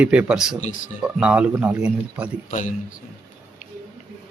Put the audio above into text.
Papers. Yes sir. 4 4 8 10. 10 sir.